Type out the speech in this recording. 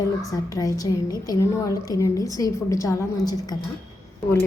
ఒకసారి ట్రై చేయండి. తినని వాళ్ళు తినండి, సీ ఫుడ్ చాలా మంచిది కదా.